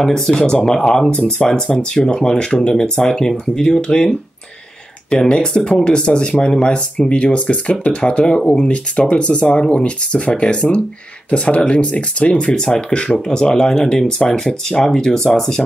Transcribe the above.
Kann jetzt durchaus auch mal abends um 22 Uhr noch mal eine Stunde mir Zeit nehmen und ein Video drehen. Der nächste Punkt ist, dass ich meine meisten Videos geskriptet hatte, um nichts doppelt zu sagen und nichts zu vergessen. Das hat allerdings extrem viel Zeit geschluckt. Also allein an dem 42a-Video saß ich am